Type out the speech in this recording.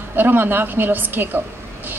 Romana Chmielowskiego.